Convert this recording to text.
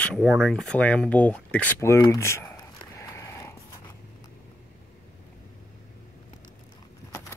Warning, flammable, explodes.